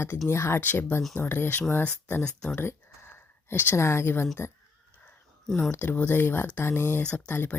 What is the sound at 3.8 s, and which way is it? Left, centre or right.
Speech, left.